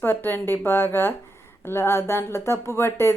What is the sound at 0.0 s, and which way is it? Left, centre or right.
A woman's voice, left.